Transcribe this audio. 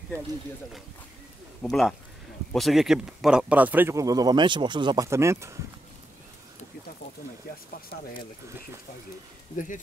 Que é a limpeza agora. Vamos lá. Vou seguir aqui para frente novamente, mostrando os apartamentos. O que está faltando aqui é as passarelas que eu deixei de fazer. Eu deixei de